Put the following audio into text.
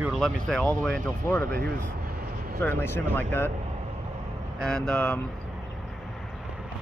He would have let me stay all the way until Florida, but he was certainly seeming like that. And